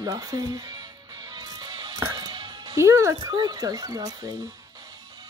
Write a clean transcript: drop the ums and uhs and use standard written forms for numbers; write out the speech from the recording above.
Nothing. Even a click does nothing.